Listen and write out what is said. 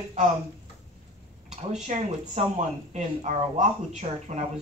I was sharing with someone in our Oahu church when I was